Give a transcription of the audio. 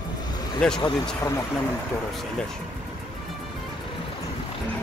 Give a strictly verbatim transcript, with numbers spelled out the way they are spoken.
علاش غادي نتحرموا حنا من الدروس؟ علاش؟